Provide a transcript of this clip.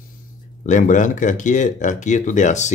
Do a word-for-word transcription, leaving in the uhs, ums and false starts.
Lembrando que aqui, aqui tudo é A C.